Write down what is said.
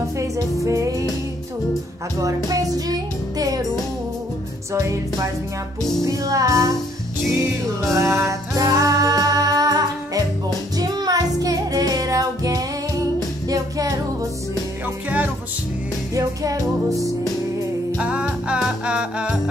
Fez efeito, agora penso o dia inteiro. Só ele faz minha pupila dilatar. É bom demais querer alguém. Eu quero você. Eu quero você. Eu quero você. Ah, ah, ah, ah.